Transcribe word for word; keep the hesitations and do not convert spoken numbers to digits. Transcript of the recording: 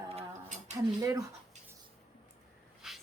반대로.